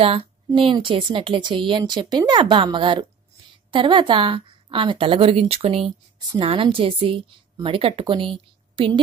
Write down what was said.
నేను చేసినట్లే చెయ్యి అని చెప్పింది ఆ బామ్మగారు. తర్వాత ఆమె తల గొరిగించుకుని స్నానం చేసి మడి కట్టుకుని పిండి.